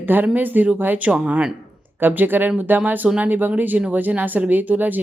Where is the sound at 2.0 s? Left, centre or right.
Right.